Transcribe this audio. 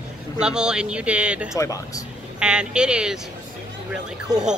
Level, and you did Toybox. And it is really cool.